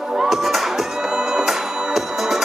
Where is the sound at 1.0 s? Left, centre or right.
Centre.